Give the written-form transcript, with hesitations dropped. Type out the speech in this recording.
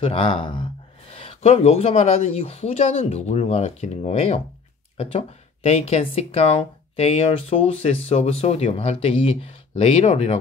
그럼 여기서 말하는 이 후자는 누구를 가리키는 거예요? 그렇죠? They can seek out their sources of sodium 할 때 이 latter이라고.